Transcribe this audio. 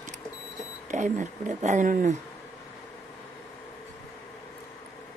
Timer கூட 11.